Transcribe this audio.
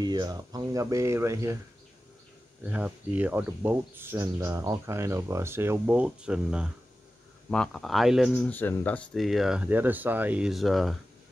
The Phang Nga Bay right here. They have the other boats and all kind of sailboats and islands, and that's the other side is.